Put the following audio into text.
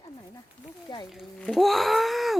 อันไหนนะลูกใหญ่เลย ว้าว